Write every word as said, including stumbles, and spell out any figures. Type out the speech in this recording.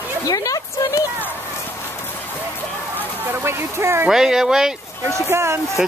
You're next, honey. Gotta wait your turn. Wait, wait. Here she comes.